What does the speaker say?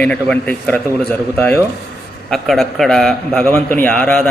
అయినటువంటి క్రతువులు జరుగుతాయో అక్కడక్కడ భగవంతుని ఆరాధన.